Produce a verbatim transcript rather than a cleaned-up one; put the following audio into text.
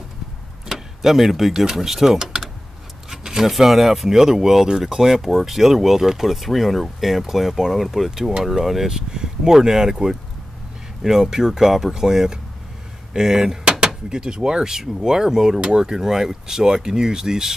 That made a big difference too. And I found out from the other welder, the clamp works. The other welder, I put a three hundred amp clamp on. I'm gonna put a two hundred on this. More than adequate. You know, pure copper clamp. And if we get this wire, wire motor working right, so I can use these.